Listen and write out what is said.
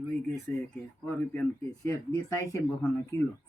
વહી ગઈ છે કે 100 રૂપિયાનું કે શેર દેતા છે 200નો કિલો.